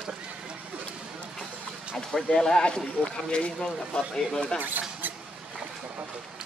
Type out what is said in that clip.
អាចពេចដែរឡើយអាច អូខំយាយមក អត់អីដូចតា។